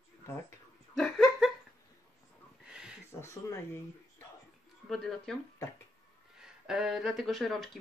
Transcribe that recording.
Tak. Zasunę jej to. Body lotion? Tak. Dlatego, że rączki.